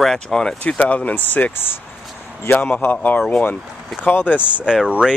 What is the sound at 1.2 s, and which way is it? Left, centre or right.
A man's voice, left.